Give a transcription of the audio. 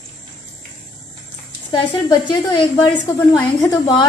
Special बच्चे तो एक बार इसको बनवाएंगे तो बार।